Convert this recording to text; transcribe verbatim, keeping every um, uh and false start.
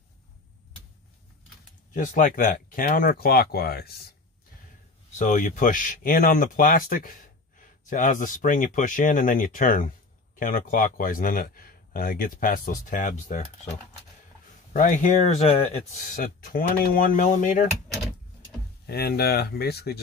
Just like that, counterclockwise. So you push in on the plastic. See how the spring you push in and then you turn counterclockwise, and then it uh, gets past those tabs there. So right here is a, it's a twenty-one millimeter, and uh, basically just